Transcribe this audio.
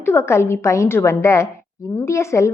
மருத்துவ கல்வி பயின்று வந்த இந்திய செல்வ.